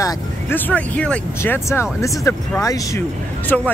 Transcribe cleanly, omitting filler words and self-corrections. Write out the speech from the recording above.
This right here like jets out, and this is the prize chute. So